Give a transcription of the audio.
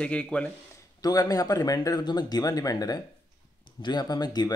के इक्वल है। तो अगर मैं यहाँ पर रिमाइंडर जो हमें गिवन रिमाइंडर है, जो यहाँ पर हमें गिवन।